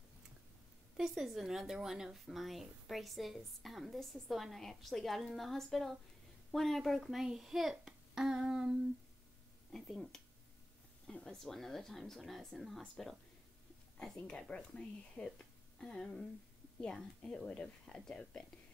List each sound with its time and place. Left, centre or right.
0.9 s speech: centre
7.7 s a sound: centre
9.7 s speech: centre
11.2 s speech: centre
14.2 s speech: centre